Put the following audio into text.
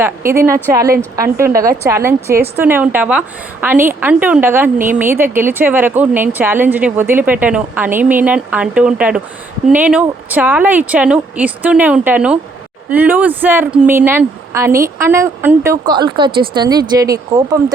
ఇది నా ఛాలెంజ్ అంటుండగా ఛాలెంజ్ చేస్తూనే ఉంటావా అని అంటూ ఉండగా నీ మీద గెలిచే వరకు నేను ఛాలెంజ్ని వదిలిపెట్టను అని మీనన్ అంటూ ఉంటాడు. నేను చాలా ఇచ్చాను, ఇస్తూనే ఉంటాను, లూజర్ మీనన్ అని అంటూ కాల్ కట్ చేస్తుంది జేడి కోపంతో.